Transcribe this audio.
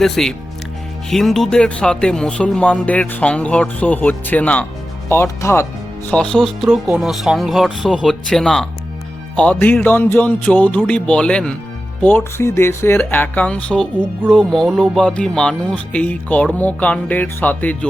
বাংলাদেশে হিন্দুদের সাথে মুসলমানদের সংঘর্ষ হচ্ছে না, অর্থাৎ সশস্ত্র কোনো সংঘর্ষ হচ্ছে না। অধীর রঞ্জন চৌধুরী বলেন, পড়শি দেশের একাংশ উগ্র মৌলবাদী মানুষ এই কর্মকাণ্ডের সাথে।